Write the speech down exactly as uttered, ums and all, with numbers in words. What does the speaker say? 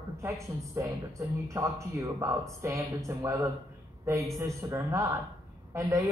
Protection standards, and he talked to you about standards and whether they existed or not. And they